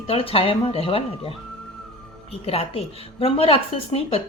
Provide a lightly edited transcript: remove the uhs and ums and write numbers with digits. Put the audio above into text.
શીતળ છાયામાં રહેવા લાગ્યા. એક રાતે બ્રહ્મ રાક્ષસની પત્ની.